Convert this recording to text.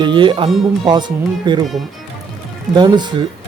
இடையே அன்பும் பாசமும் பெருகும். தனுசு.